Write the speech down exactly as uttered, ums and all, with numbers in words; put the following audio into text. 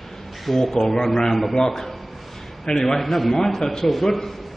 Walk or run round the block. Anyway, never mind, that's all good.